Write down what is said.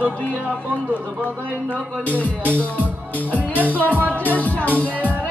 দিয়া বন্ধু বাদাই নকলে আদর। আরে তোমার সামনে।